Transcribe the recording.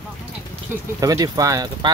25 ป้า.